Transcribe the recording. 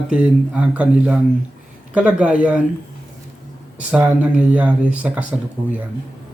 Natin ang kanilang kalagayan sa nangyayari sa kasalukuyan.